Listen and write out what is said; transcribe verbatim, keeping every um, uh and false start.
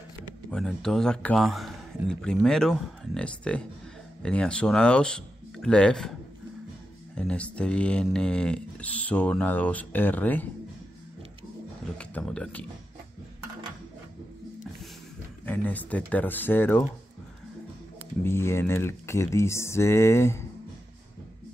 Bueno, entonces acá en el primero, en este, venía zona dos left. En este viene zona dos R. Lo quitamos de aquí. En este tercero viene el que dice.